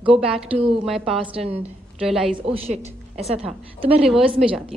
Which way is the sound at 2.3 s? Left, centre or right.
Right.